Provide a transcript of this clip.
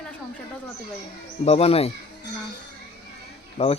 না, সংসারটাও চালাতে পারি না। বাবা নাই? না। বাবা।